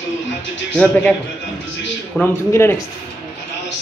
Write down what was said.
Ni wewe peke yako? Kuna mtu mwingine next?